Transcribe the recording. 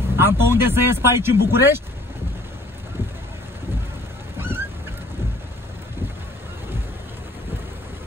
Am pe unde să ies pe aici în București?